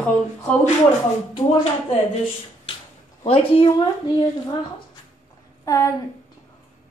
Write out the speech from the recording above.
Gewoon groter worden, gewoon doorzetten. Dus, hoe heet die jongen die de vraag had?